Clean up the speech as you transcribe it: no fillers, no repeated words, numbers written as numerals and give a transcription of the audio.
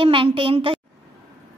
Maintain the.